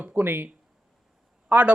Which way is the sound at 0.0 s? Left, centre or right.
Right.